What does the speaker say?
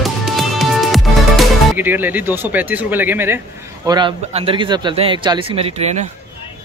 की टिकट ले ली, 235 रुपये लगे मेरे। और अब अंदर की तरफ चलते हैं। 1:40 की मेरी ट्रेन है।